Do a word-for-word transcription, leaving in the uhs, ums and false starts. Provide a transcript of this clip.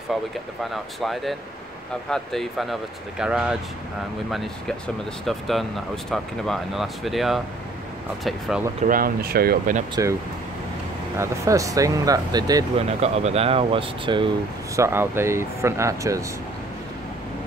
Before we get the van out sliding, I've had the van over to the garage and we managed to get some of the stuff done that I was talking about in the last video. I'll take you for a look around and show you what I've been up to. Uh, the first thing that they did when I got over there was to sort out the front arches.